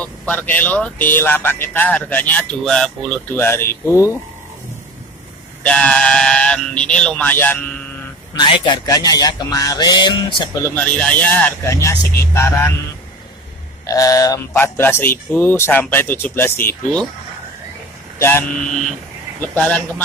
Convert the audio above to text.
Per kilo di lapak kita harganya 22.000 dan ini lumayan naik harganya ya. Kemarin sebelum hari raya harganya sekitaran 14.000 sampai 17.000 dan lebaran kemarin.